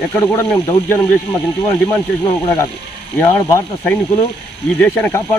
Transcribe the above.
ఎక్కడ కూడా మేము దౌర్జన్యం చేసి మాకు ఇంటి డిమాండ్ చేసిన కూడా కాదు. ఈనాడు భారత సైనికులు ఈ దేశాన్ని కాపాడు.